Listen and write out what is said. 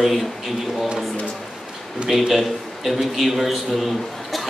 And give you honor, Lord. We pray that every givers will